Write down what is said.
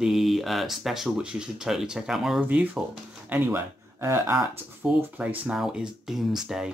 The special, which you should totally check out my review for. Anyway, at fourth place now is Doomsday.